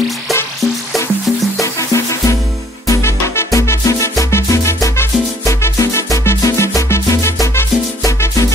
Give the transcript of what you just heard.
(no speech)